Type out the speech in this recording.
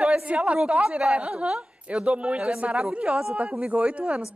Dou esse truque direto. Uhum. Eu dou muito Ela é maravilhosa, tá comigo há 8 anos.